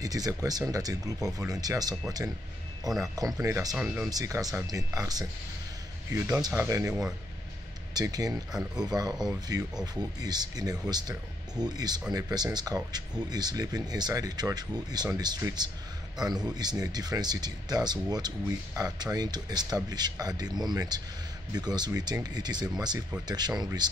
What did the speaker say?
It is a question that a group of volunteers supporting unaccompanied asylum seekers have been asking. You don't have anyone taking an overall view of who is in a hostel, who is on a person's couch, who is sleeping inside a church, who is on the streets, and who is in a different city. That's what we are trying to establish at the moment because we think it is a massive protection risk.